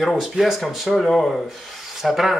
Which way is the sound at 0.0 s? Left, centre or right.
Centre.